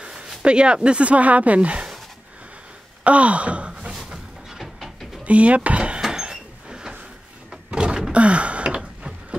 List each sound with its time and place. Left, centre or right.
0.0 s a sound: centre
0.4 s speech: right
3.0 s sigh: right
4.1 s artillery fire: centre
5.2 s speech: right
5.9 s a sound: centre
7.7 s door: centre
8.1 s gasp: right